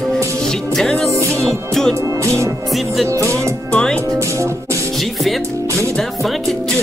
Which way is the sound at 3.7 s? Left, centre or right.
Centre.